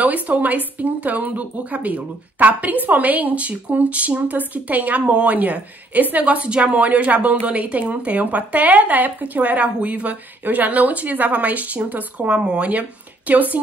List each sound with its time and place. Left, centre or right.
0.0 s speech: right